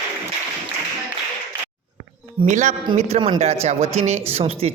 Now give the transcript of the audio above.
मिलाप मित्र मंडळाच्या वतीने संस्थेचे.